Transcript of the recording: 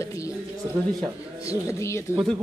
Serdadicha. Serdadicha.